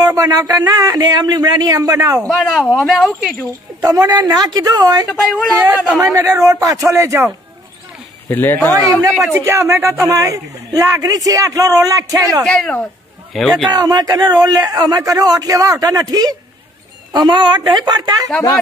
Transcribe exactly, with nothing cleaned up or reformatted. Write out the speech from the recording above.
Road બનાવતા ના અને એમ લીમડાની એમ બનાવો. બનાવો, અમે આવું કીધું. તમને ના કીધું હોય તો ભાઈ હું કે તમે મેરે રોડ પાછો લઈ જાઓ. એટલે તો એમને પછી કે અમે તો તમારી લાગણી છે, આટલો રોડ લાખેલો. એવું? કે અમારે કને રોડ લે, અમારે કને ઓટ લેવા આવતા નથી, અમારે ઓટ નહીં પડતા.